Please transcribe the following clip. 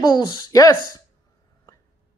Yes.